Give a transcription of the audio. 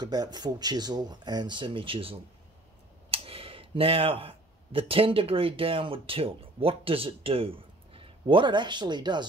About full chisel and semichisel. Now, the 10-degree downward tilt, what does it do? What it actually does,